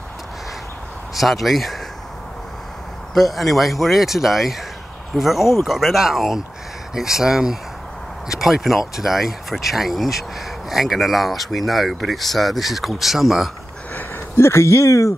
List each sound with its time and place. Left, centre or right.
1.1 s speech: centre
3.2 s speech: centre
14.3 s speech: left